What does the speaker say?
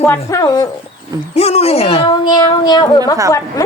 กวดเฮา แงวน้อย แงว แงว แงว เออ มากวด